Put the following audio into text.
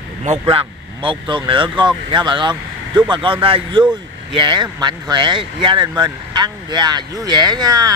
Một lần một tuần nửa con nha bà con. Chúc bà con ta vui vẻ, mạnh khỏe, gia đình mình ăn gà vui vẻ nha.